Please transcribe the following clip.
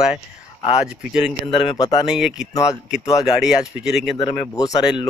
रहा है। आज फीचरिंग के अंदर में पता नहीं है कितना कितना गाड़ी आज फीचरिंग के अंदर में बहुत सारे लोग।